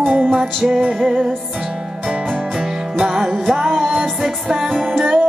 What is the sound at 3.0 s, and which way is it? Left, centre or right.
Music, centre.